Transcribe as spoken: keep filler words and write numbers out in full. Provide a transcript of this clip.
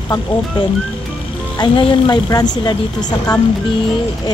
Pag-open. Ay ngayon may branch sila dito sa Cambi.